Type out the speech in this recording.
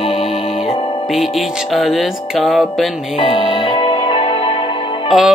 Be each other's company.